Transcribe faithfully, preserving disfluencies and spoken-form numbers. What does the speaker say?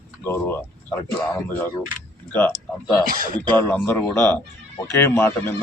గౌరవ కలెక్టర్ ఆనంద్ గారు, ఇంకా అంతా అధికారులు అందరూ కూడా ఒకే మాట మీద.